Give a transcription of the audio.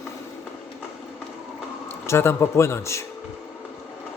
Trzeba tam popłynąć.